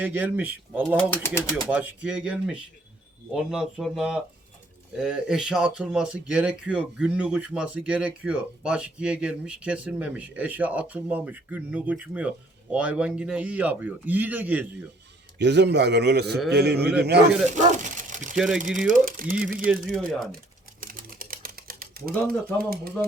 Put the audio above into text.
Gelmiş. Vallahi kuş geziyor. Baş ikiye gelmiş. Ondan sonra eşe atılması gerekiyor. Günlük uçması gerekiyor. Baş ikiye gelmiş, kesilmemiş. Eşe atılmamış. Günlük uçmuyor. O hayvan yine iyi yapıyor. İyi de geziyor. Gezen bir hayvan öyle sık geleyim Öyle gideyim yani. Bir kere giriyor, iyi bir geziyor yani. Buradan da tamam, buradan.